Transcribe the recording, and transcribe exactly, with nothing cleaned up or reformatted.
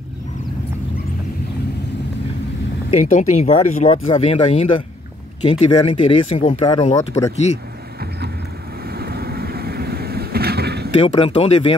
Então tem vários lotes à venda ainda. Quem tiver interesse em comprar um lote por aqui, tem o plantão de venda.